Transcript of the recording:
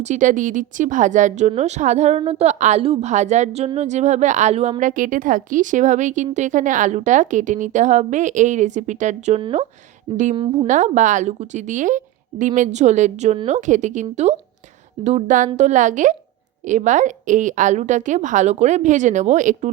কুচিটা দিয়ে দিচ্ছি ভাজার জন্য। সাধারণত আলু ভাজার জন্য যেভাবে আলু আমরা কেটে থাকি সেভাবেই কিন্তু এখানে আলুটা কেটে নিতে হবে এই রেসিপিটার জন্য। ডিম ভুনা বা আলু কুচি দিয়ে ডিমের ঝোলের জন্য খেতে কিন্তু দুর্দান্ত লাগে। এবার এই আলুটাকে ভালো করে ভেজে নেব। একটু।